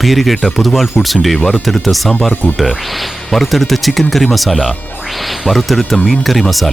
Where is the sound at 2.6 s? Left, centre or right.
Centre.